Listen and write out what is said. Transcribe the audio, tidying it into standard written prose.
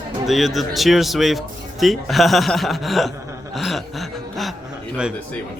Do you do cheers with tea? You know what they say when